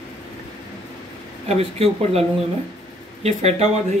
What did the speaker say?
अब इसके ऊपर डालूंगा मैं ये फेंटा हुआ दही।